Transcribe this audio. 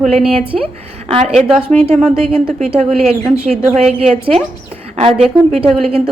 খুলে নিয়েছি। আর এই 10 মিনিটের মধ্যেই কিন্তু পিঠাগুলি একদম সিদ্ধ হয়ে গিয়েছে। আর দেখুন পিঠাগুলি কিন্তু